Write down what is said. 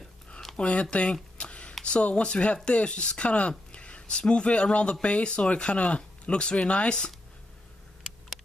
Or anything. So once you have this, just kind of smooth it around the base so it kind of looks very nice.